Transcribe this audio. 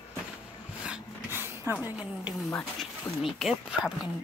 Not really gonna do much with makeup. Probably gonna